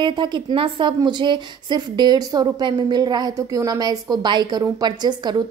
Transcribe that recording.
था कितना सब मुझे सिर्फ 150 रुपये में मिल रहा है, तो क्यों ना मैं इसको बाई करूं, परचेस करूं।